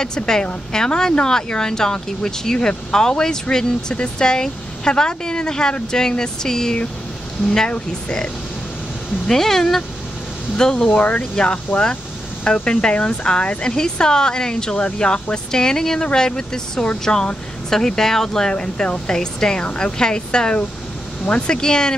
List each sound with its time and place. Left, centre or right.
0.7 s speech: centre
9.3 s speech: centre
10.9 s speech: left
11.3 s speech: left
15.5 s speech: centre